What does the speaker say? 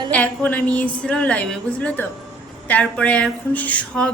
এখন আমি এসেছিলাম লাইভে, বুঝলে তো? তারপরে এখন সব।